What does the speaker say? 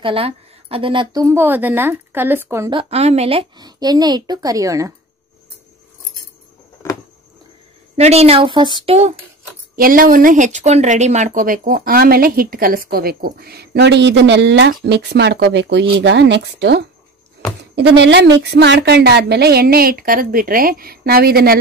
ಅದನ್ನ ತುಂಬೋದನ್ನ ಕಲಿಸ್ಕೊಂಡು ಆಮೇಲೆ ಎಣ್ಣೆ ಇಟ್ಟು ಕರಿಯೋಣ. ನೋಡಿ, ನಾವು ಫಸ್ಟು ಎಲ್ಲವನ್ನು ಹೆಚ್ಕೊಂಡು ರೆಡಿ ಮಾಡ್ಕೋಬೇಕು, ಆಮೇಲೆ ಹಿಟ್ಟು ಕಲಿಸ್ಕೋಬೇಕು. ನೋಡಿ, ಇದನ್ನೆಲ್ಲ ಮಿಕ್ಸ್ ಮಾಡ್ಕೋಬೇಕು. ಈಗ ನೆಕ್ಸ್ಟ್ ಇದನ್ನೆಲ್ಲ ಮಿಕ್ಸ್ ಮಾಡ್ಕೊಂಡಾದ್ಮೇಲೆ ಎಣ್ಣೆ ಇಟ್ಟು ಕರೆದ್ಬಿಟ್ರೆ ನಾವು ಇದನ್ನೆಲ್ಲ.